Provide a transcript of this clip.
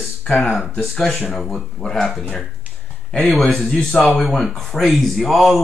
Kind of discussion of what happened here. Anyways, as you saw, we went crazy all the